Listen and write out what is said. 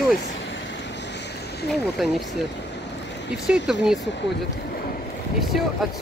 Ну вот они все. И все это вниз уходит. И все отсюда.